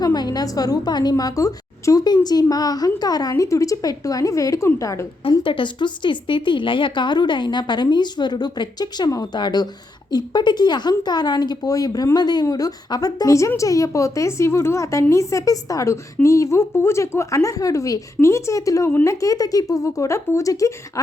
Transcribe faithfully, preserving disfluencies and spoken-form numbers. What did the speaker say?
మైన స్వరూపాన్ని మాకు చూపించి మా అహంకారాన్ని తుడిచిపెట్టు అని వేడుకుంటాడు. అంతట సృష్టి స్థితి లయకారుడైన పరమేశ్వరుడు ప్రత్యక్షమవుతాడు. ఇప్పటికీ అహంకారానికి పోయి బ్రహ్మదేవుడు అబద్ధ నిజం చేయపోతే శివుడు అతన్ని శపిస్తాడు. నీవు పూజకు అనర్హుడివి. నీ చేతిలో ఉన్న కేతకి పువ్వు కూడా పూజకి.